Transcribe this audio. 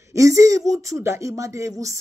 Is it even true that Imade even